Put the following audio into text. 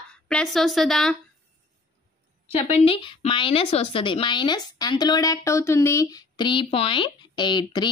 Plus వస్తుందా చెప్పండి? Minus వస్తుంది. మైనస్ ఎంత లోడ్ యాక్ట్ అవుతుంది? 3.83.